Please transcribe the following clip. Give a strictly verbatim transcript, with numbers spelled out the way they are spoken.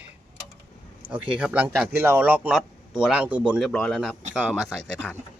โอเคครับ หลังจากที่เราล็อกน็อตตัวล่างตัวบนเรียบร้อยแล้วนะครับ ก็มาใส่สายพาน